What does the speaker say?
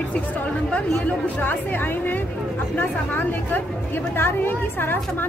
6 stall number. ये लोग गुजरात से आए हैं अपना सामान लेकर। ये बता रहे हैं कि सारा सामान।